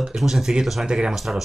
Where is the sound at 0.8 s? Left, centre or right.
Centre.